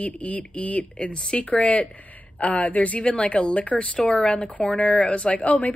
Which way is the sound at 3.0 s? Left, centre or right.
Left.